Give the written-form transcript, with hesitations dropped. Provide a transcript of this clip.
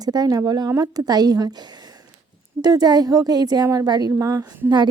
তাই না বলো? আমার তো তাই হয়। তো যাই হোক, এই যে আমার বাড়ির মা দাঁড়িয়ে।